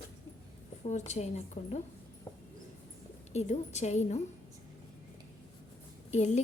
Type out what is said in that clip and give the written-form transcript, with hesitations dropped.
4 chain ಹಾಕ್ಕೊಂಡು ಇದು chain ಎಲ್ಲಿ.